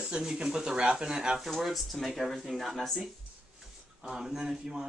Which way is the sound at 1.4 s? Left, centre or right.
Centre.